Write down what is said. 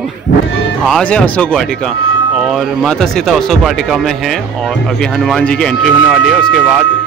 आज है अशोक वाटिका और माता सीता अशोक वाटिका में है और अभी हनुमान जी की एंट्री होने वाली है। उसके बाद।